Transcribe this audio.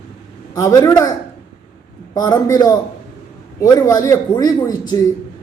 അവരുടെ പറമ്പിലോ ഒരു വലിയ കുഴി കുഴിച്ച്.